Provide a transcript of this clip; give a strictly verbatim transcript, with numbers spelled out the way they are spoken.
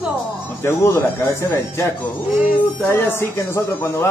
Monteagudo, la cabecera del Chaco. Uh, allá sí que nosotros cuando vamos.